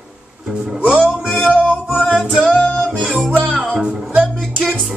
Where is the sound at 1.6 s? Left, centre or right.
Left.